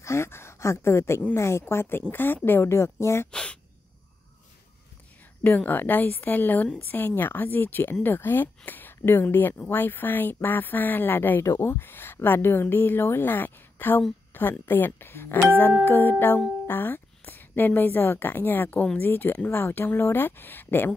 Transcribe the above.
Khác hoặc từ tỉnh này qua tỉnh khác đều được nha. Đường ở đây xe lớn, xe nhỏ di chuyển được hết. Đường điện, wifi 3 pha là đầy đủ và đường đi lối lại thông, thuận tiện, dân cư đông đó. Nên bây giờ cả nhà cùng di chuyển vào trong lô đất để em.